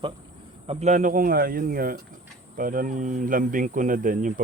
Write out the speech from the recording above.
Ang plano ko nga, yun nga, parang lambing ko na din yung.